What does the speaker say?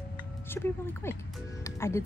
Should be really quick. I did